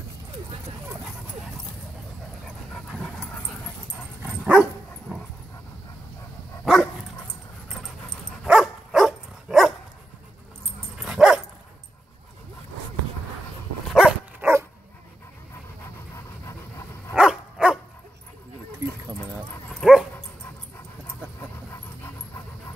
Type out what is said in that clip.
Look at the teeth coming out.